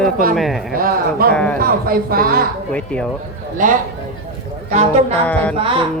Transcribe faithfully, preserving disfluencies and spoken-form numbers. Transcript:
คุณแม่ครับ เอ่อโรง หม้อหุง ทาน ข้าวไฟฟ้า เป็นก๋วยเตี๋ยว และ การต้มน้ำไฟฟ้า คุณ